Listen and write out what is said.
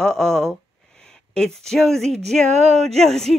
Uh-oh. It's Josie Joe. Josie.